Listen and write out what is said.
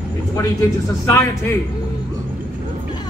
It's what he did to society.